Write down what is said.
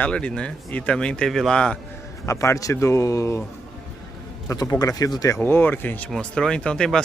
Gallery, né? E também teve lá a parte da topografia do terror que a gente mostrou. Então tem bastante.